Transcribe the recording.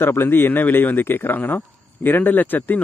தரப்புலேருந்து என்ன விலை வந்து கேட்குறாங்கன்னா 2,00,000.